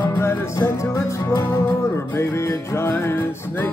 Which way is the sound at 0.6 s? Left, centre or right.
Left.